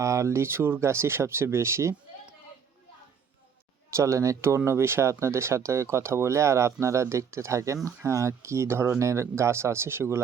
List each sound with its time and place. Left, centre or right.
0.0 s speech: right
3.9 s speech: right